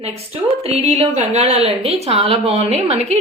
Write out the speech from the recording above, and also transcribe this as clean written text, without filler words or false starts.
Next 3Dలో గంగాళాలండి, చాలా బాగున్నాయి. మనకి.